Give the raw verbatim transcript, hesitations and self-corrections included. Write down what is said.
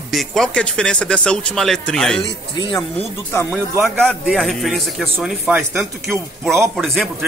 B. Qual que é a diferença dessa última letrinha A aí? Letrinha muda o tamanho do H D, a referência que a Sony faz. Tanto que o Pro, por exemplo,